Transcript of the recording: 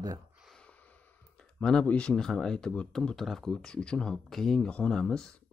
Mana bu eshikni ham aytib o'tdim, bu tarafga o'tish uchun. Hop, keyingi xonamiz.